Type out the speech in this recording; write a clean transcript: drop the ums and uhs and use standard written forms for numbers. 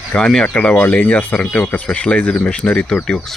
కానీ అక్కడ వాళ్ళు ఏం చేస్తారంటే ఒక స్పెషలైజ్డ్ మెషినరీ తోటి ఒక